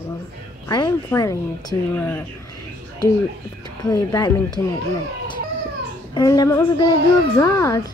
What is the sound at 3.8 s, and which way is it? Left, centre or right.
Speech, centre.